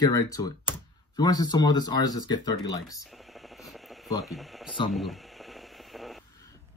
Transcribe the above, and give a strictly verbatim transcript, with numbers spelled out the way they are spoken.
Get right to it. If you want to see some more of this artist, let's get thirty likes. Fuck it. Some little.